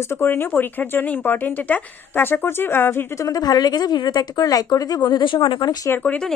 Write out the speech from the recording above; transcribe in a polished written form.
করে নিও, পরীক্ষার জন্য ইম্পর্টেন্ট এটা। তো আশা করছি ভিডিওটি তোমাদের ভালো লেগেছে। ভিডিওতে একটা করে লাইক করে দিও, বন্ধুদের সঙ্গে অনেক অনেক শেয়ার করে দিও।